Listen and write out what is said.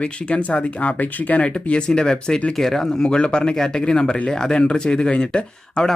അപേക്ഷിക്കാനായിട്ട് PSCന്റെ വെബ്സൈറ്റിൽ കയറുക. മുകളിൽ പറഞ്ഞ കാറ്റഗറി നമ്പറില്ലേ, അത് എന്റർ ചെയ്ത് കഴിഞ്ഞിട്ട് അവിടെ.